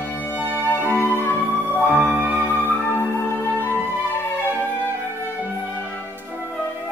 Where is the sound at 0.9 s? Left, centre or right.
Left.